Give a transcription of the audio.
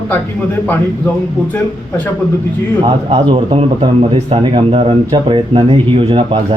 टाकीमध्ये पाणी जाऊन पोचेल अशा पद्धतीची ही योजना. आज वर्तमानपत्रांमध्ये स्थानिक आमदारांच्या प्रयत्नाने ही योजना पास झाली.